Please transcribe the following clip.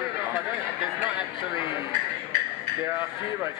There's not actually. There are a few.